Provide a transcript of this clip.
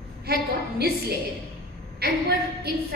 Had got misled and were in